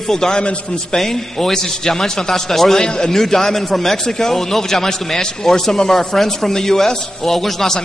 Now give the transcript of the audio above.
Diamonds from Spain, Ou esses diamantes fantásticos da Espanha, or a new diamond from Mexico, ou o novo diamante do México, or some of our friends from the U.S. ou alguns dos nossos.